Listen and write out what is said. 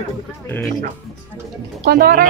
¿Cuándo va a